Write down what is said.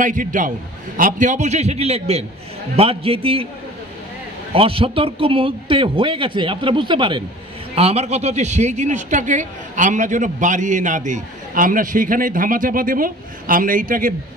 Write it down. আপনি অবশ্যই সেটি লিখবেন, বাট যেটি অসতর্ক মুহূর্তে হয়ে গেছে আপনারা বুঝতে পারেন। আমার কথা হচ্ছে সেই জিনিসটাকে আমরা যেন বাড়িয়ে না দিই, আমরা সেইখানেই ধামাচাপা দেব, আমরা এইটাকে।